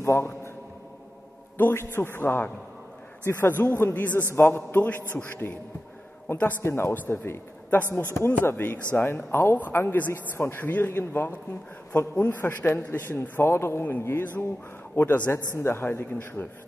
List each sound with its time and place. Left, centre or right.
0.0 s a man's voice: left
1.6 s a man's voice: left
6.6 s a man's voice: left
7.7 s a man's voice: left
10.6 s a man's voice: left
15.6 s a man's voice: left